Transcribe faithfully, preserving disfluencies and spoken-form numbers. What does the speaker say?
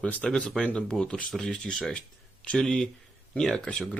Z tego, co pamiętam, było to czterdzieści sześć, czyli nie jakaś ogromna.